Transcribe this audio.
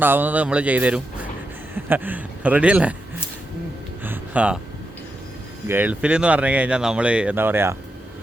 ആവുന്നത് നമ്മൾ ചെയ്തു തരും. റെഡിയല്ലേ? ആ, ഗൾഫിലെന്ന് പറഞ്ഞു കഴിഞ്ഞാൽ നമ്മൾ എന്താ പറയുക,